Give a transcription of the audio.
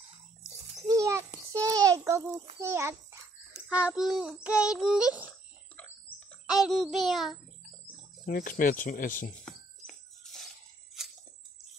Pferd, Entschuldigung, Pferd haben geht nicht ein Bär. Nichts mehr zum Essen.